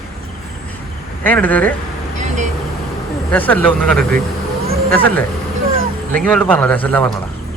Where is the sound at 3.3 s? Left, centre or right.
Centre.